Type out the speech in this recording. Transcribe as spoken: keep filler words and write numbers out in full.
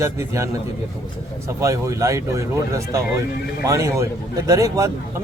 જાતની ધ્યાન નથી દેતું. સફાઈ હોય, લાઇટ હોય, રોડ રસ્તા હોય, પાણી હોય, એ દરેક વાત. અમે.